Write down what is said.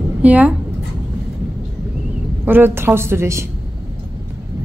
Ja? Oder traust du dich?